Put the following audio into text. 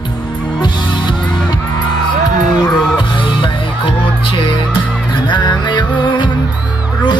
Siguro ay may kotse ka na ngayon.